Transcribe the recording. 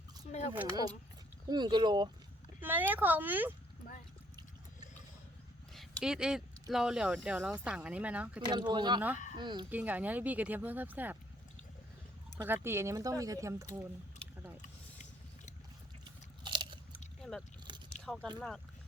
ไม่ชอบกินขม 1 กิโล มันไม่ขม อีทเราเดี๋ยวเราสั่งอันนี้มาเนาะกระเทียมโทนเนาะ อืม กินกับอันนี้บีกระเทียมโทนแซ่บๆปกติอันนี้มันต้องมีกระเทียมโทนอร่อย แบบเข้ากันมาก